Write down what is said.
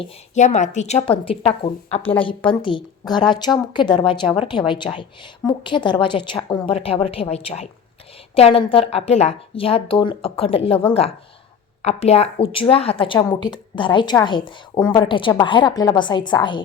या मातीच्या पंतीत टाकून आपल्याला ही पंती घराच्या मुख्य दरवाजावर ठेवायची आहे. मुख्य दरवाजाच्या उंबरठ्यावर ठेवायची आहे. त्यानंतर आपल्याला ह्या दोन अखंड लवंगा आपल्या उजव्या हाताच्या मुठीत धरायच्या आहेत. उंबरठ्याच्या बाहेर आपल्याला बसायचं आहे.